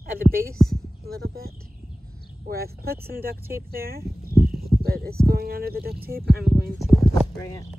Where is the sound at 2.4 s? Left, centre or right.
Right.